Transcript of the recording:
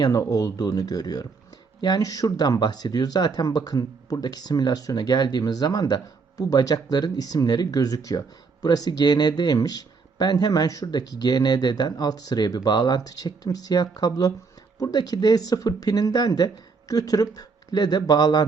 Yana olduğunu görüyorum. Yani şuradan bahsediyor. Zaten bakın, buradaki simülasyona geldiğimiz zaman da bu bacakların isimleri gözüküyor. Burası GND'ymiş. Ben hemen şuradaki GND'den alt sıraya bir bağlantı çektim, siyah kablo. Buradaki D0 pininden de götürüp LED'e bağlantı.